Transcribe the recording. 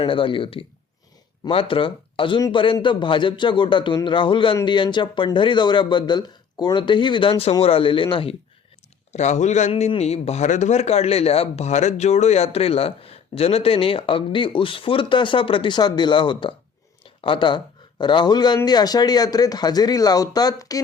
करण्यात आली होती. मात्र अजूनपर्यंत भाजपच्या गोटातून राहुल गांधी यांच्या पंढरी दौऱ्याबद्दल कोणतेही विधान समोर आलेले नाही. राहुल गांधींनी भारतभर काढलेल्या भारत जोडो यात्रेला जनतेने अगदी उत्स्फूर्त असा प्रतिसाद दिला होता. आता राहुल गांधी आषाढी यात्रेत हजेरी लावतात की